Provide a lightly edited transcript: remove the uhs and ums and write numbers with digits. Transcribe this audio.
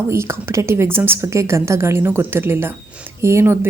ಈ competitive exams ಬಗ್ಗೆ ಗಂಧ ಗಾಳಿನೂ ಗೊತ್ತಿರಲಿಲ್ಲ. ಏನು ಓದಬೇಕು.